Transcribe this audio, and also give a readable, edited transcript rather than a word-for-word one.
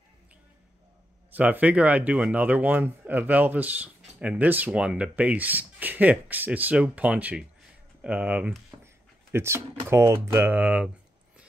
So I figure I'd do another one of Elvis, and this one, the bass kicks. It's so punchy. It's called the